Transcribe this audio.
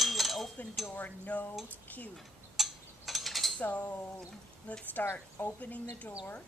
Do an open door, no cube. So let's start opening the door.